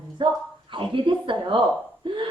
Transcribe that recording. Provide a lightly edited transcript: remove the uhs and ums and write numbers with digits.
알게 됐어요.